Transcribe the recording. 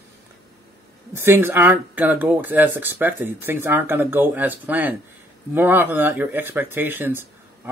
Things aren't going to go as expected. Things aren't going to go as planned. More often than not, your expectations